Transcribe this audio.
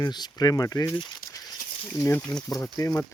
Spray ಮಾಡಿರಿ, ನಿಯಂತ್ರಣಕ್ಕೆ ಬರ್ತೈತಿ. ಮತ್ತು.